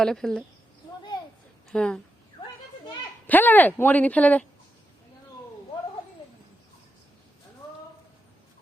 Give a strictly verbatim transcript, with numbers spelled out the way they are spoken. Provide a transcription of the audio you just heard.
জলে ফেললে। হ্যাঁ, ফেলে দে, মরিনি, ফেলে দে।